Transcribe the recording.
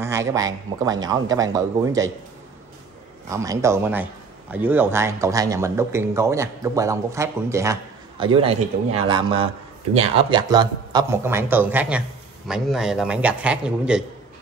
Hai cái bàn, một cái bàn nhỏ, một cái bàn bự của quý anh chị. Ở mảng tường bên này, ở dưới cầu thang nhà mình đúc kiên cố nha, đúc bê tông cốt thép của quý anh chị ha. Ở dưới này thì chủ nhà làm, chủ nhà ốp gạch lên, ốp một cái mảng tường khác nha. Mảng này là mảng gạch khác nha quý anh chị.